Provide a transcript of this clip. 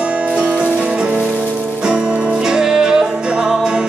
You don't.